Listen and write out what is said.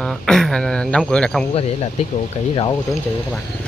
Đóng cửa là không có thể là tiết lộ kỹ rõ của chú anh chị và các bạn.